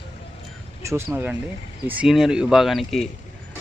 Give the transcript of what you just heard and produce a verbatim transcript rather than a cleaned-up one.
చూస్తున్నారు కండి, ఈ సీనియర్ విభాగానికి.